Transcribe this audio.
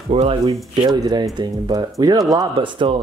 We were like, we barely did anything, but we did a lot, but still